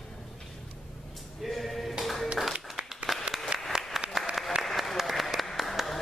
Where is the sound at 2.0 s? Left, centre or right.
Centre.